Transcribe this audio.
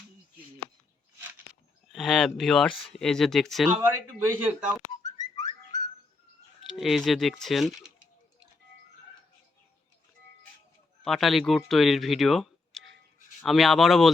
হ্যাঁ ভিউয়ার্স, এই যে দেখছেন, আবার একটু বেশি তাও। এই যে দেখছেন পাটালি গুড় তৈরির ভিডিও। আমি আবারও বল।